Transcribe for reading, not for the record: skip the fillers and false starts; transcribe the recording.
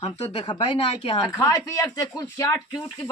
हम तो देखबै ना कि हम खाए पिए से कुल चाट चूट के।